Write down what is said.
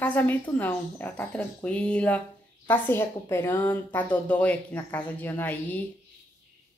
Casamento não, ela tá tranquila, tá se recuperando, tá dodói aqui na casa de Anaí.